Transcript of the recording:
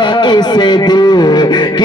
इसे दिल।